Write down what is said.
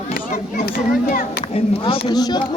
Hem yazında hem kışında.